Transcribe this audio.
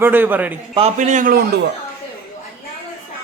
പോയി പറയടി, പാപ്പിനെ ഞങ്ങൾ കൊണ്ടുപോവാ.